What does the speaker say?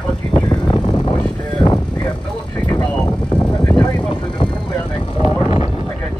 22 was to be a military canal. At the time of the Napoleonic Wars against